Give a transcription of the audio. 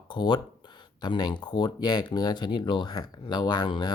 โค้ดตำแหน่งโค้ดแยกเนื้อชนิดโลหะระวังนะ